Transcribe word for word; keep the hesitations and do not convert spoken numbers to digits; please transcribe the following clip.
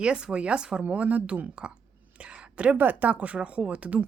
Є своя сформована думка. Треба також враховувати думку.